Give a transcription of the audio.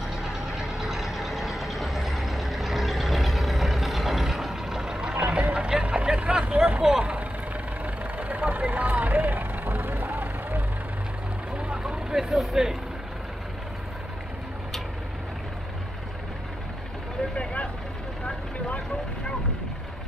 Aqui é trator, porra! Aqui é pra pegar a areia? Vamos lá, vamos ver se eu sei. Vou poder pegar, você tem que tentar nivelar com o chão.